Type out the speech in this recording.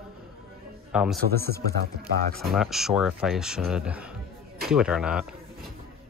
So this is without the box. I'm not sure if I should do it or not.